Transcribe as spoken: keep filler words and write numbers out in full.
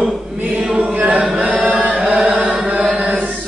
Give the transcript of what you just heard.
نؤمن كما آمن.